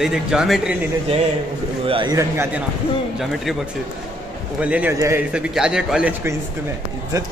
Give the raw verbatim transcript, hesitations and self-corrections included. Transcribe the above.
देख ज्योमेट्री ले ले जय, आयरन आते ना ज्योमेट्री बॉक्स वो ले लियो जय। इसे भी क्या जाए कॉलेज को इस तुम्हें इज्जत।